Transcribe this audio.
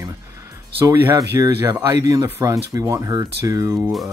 So what you have here is you have Ivy in the front. We want her to